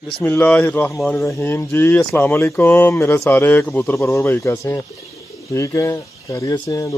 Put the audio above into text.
बिस्मिल्लाहिर्रहमानिर्रहीम जी, अस्सलाम वालेकुम। मेरे सारे कबूतर परवर भाई कैसे हैं? ठीक हैं, खैरियत से हैं।